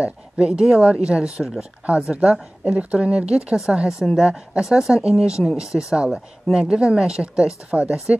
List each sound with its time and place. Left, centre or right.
0.0 s speech: right
5.9 s speech: centre